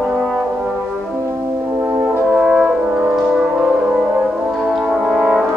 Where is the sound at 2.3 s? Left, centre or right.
Centre.